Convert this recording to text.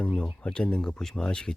발전된 거 보시면 아시겠죠.